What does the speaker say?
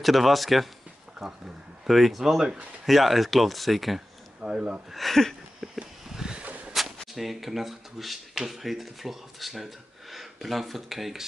Dat je er was, Kev. Graag gedaan. Doei. Dat is wel leuk. Ja, het klopt, zeker. Ah, later. Nee, ik heb net gedoucht. Ik was vergeten de vlog af te sluiten. Bedankt voor het kijken.